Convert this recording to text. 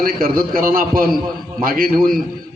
कर्जतकरांना आपण मागे नेऊन.